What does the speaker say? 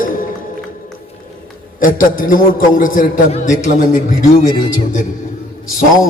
একটা তৃণমূল কংগ্রেসের একটা দেখলাম আমি ভিডিও বেরিয়েছে ওদের সং।